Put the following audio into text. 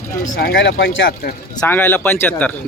सांगायला 75. सांगायला 75.